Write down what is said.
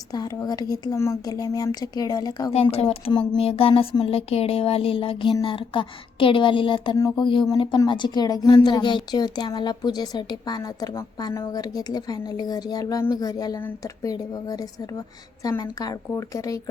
हार वगैरे घेतलं. मग गेले मी आमच्या केळेवाल्या का त्यांच्यावर. तर मग मी गाणंच म्हणलं, केळेवालीला घेणार का? केळेवालीला तर नको घेऊ म्हणे, पण माझे केळं घेऊन नंतर घ्यायचे होते आम्हाला पूजेसाठी पानं, तर मग पानं वगैरे घेतले. फायनली घरी आलो आम्ही. घरी आल्यानंतर पेढे वगैरे सर्व सामान काडकोड केलं इकडं.